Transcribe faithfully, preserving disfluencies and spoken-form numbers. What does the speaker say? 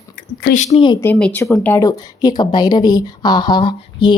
కృష్ణి అయితే మెచ్చుకుంటాడు. ఇక భైరవి ఆహా ఏ.